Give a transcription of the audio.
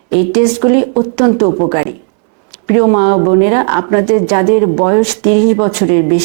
এই টেস্টগুলি অত্যন্ত উপকারী। প্রিয় মা বোনেরা, আপনাদের যাদের বয়স 30 বছরের বেশি।